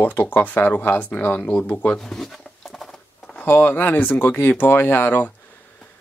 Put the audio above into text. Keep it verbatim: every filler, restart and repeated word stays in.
Portokkal felruházni a notebookot. Ha ránézünk a gép aljára,